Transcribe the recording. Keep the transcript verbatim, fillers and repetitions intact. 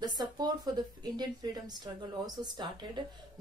The support for the Indian freedom struggle also started.